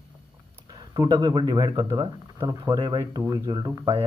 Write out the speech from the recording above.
ଟୁଟାକୁ ଏପଟେ ଡିଭାଇଡ଼ କରିଦେବା। ତେଣୁ 4a by 2 equal to pi।